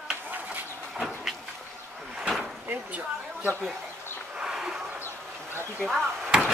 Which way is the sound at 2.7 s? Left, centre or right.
Right.